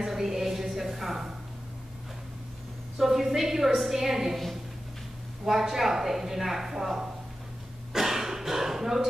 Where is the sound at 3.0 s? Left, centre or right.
Centre.